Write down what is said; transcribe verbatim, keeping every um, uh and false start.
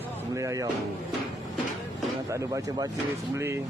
Sembelih ayam. Dengan tak ada baca-baca sembelih.